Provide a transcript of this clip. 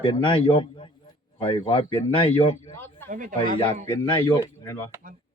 เป็นนายก ข่อยขอเป็นนายก ข่อยอยากเป็นนายกแม่นบ่